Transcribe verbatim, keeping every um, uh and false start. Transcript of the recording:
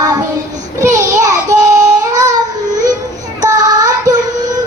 പ്രിയഗേഹം കാറ്റും.